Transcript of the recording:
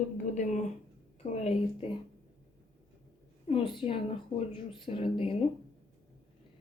Тут будемо клеїти. Ось я знаходжу середину.